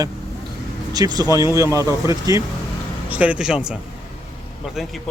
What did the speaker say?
Chipsów oni mówią, a to frytki 4000. Martynki.